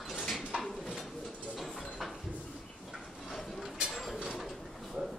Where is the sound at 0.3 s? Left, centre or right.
Centre.